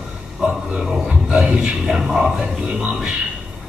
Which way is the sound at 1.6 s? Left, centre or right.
Centre.